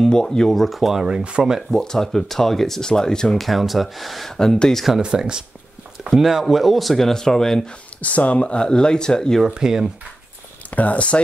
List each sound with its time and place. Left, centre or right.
0.1 s speech: centre
1.0 s speech: right
1.7 s speech: centre
3.3 s speech: centre
4.3 s speech: centre
4.7 s speech: centre
5.0 s speech: right
6.1 s speech: centre
8.0 s speech: left; by 9.4 s centre
9.5 s speech: centre
10.7 s speech: left